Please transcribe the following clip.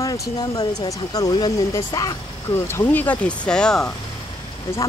지난번에 제가 잠깐 올렸는데 싹 그 정리가 됐어요. 그래서.